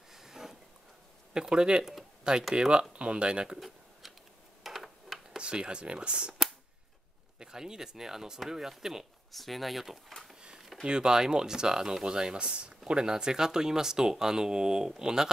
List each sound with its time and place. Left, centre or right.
0.1 s a sound: centre
1.3 s speech: centre
1.8 s speech: centre
2.5 s speech: centre
3.5 s a sound: centre
5.4 s speech: right
7.3 s speech: centre
9.3 s speech: centre
10.6 s a sound: centre
10.9 s speech: centre